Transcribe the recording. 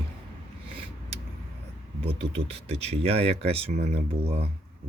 Бо тут течія якась у мене була.